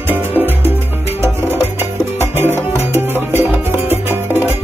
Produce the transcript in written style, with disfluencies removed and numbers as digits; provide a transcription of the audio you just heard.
(no speech)